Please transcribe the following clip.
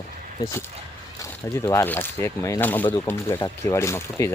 પછી હજી તો વાર લાગશે, એક મહિનામાં બધું કમ્પ્લીટ આખી વાડીમાં ફૂટી જાય.